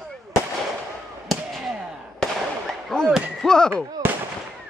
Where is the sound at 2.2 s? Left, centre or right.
Centre.